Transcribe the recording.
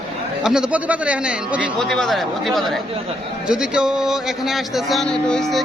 আপনি তো প্রতি বাজারে এখানে? প্রতি বাজারে, প্রতি বাজারে। যদি কেউ এখানে আসতে চান, এটা হচ্ছে।